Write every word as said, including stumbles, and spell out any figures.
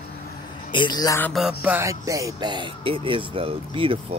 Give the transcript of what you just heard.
It's Llama Bite, baby. It is the beautiful.